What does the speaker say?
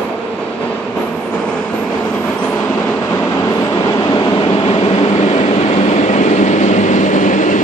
(no speech)